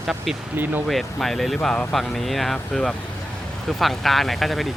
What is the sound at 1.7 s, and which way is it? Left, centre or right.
Speech, centre.